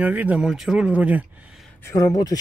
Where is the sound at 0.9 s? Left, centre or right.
Right.